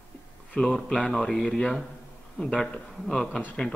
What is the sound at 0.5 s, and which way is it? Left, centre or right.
A man's voice, centre.